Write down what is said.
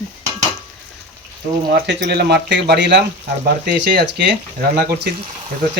তো মাঠে চলে এলাম, মাঠ থেকে বাড়ি এলাম, আর বাড়িতে এসেই আজকে রান্না করছি। দেখতে।